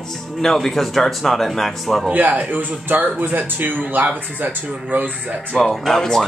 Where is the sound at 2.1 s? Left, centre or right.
Right.